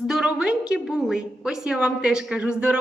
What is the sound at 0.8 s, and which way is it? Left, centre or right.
A woman's voice, centre.